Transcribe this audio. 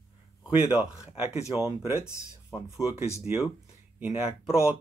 Goeiedag, ek is Johan Brits van Focus Deo en ek praat.